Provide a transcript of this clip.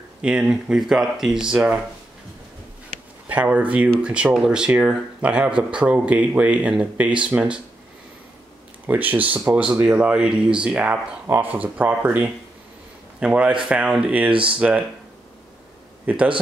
In, we've got these PWRview controllers here. I have the Pro Gateway in the basement, which is supposedly allow you to use the app off of the property. And what I found is that it doesn't